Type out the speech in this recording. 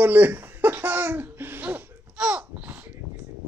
Ole.